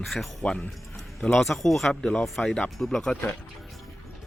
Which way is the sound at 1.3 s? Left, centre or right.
Centre.